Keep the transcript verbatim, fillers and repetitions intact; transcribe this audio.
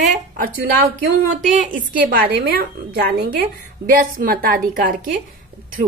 है और चुनाव क्यों होते हैं, इसके बारे में हम जानेंगे वयस्क मताधिकार के थ्रू।